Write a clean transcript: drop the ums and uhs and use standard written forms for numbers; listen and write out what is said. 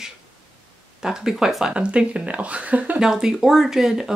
That could be quite fun. I'm thinking now. Now, the origin